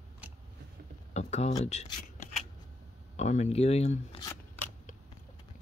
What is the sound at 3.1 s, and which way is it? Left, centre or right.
Speech, left.